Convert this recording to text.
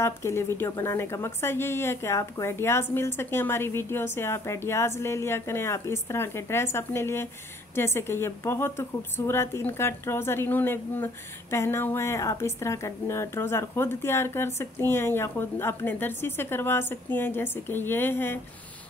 आपके लिए वीडियो बनाने का मकसद यही है कि आपको आइडियाज़ मिल सकें हमारी वीडियो से, आप आइडियाज़ ले लिया करें। आप इस तरह के ड्रेस अपने लिए, जैसे कि ये बहुत खूबसूरत इनका ट्राउज़र इन्होंने पहना हुआ है, आप इस तरह का ट्राउज़र खुद तैयार कर सकती हैं या ख़ुद अपने दर्जी से करवा सकती हैं, जैसे कि ये है।